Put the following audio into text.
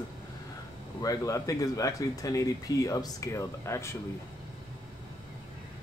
Regular. I think it's actually 1080p upscaled, actually.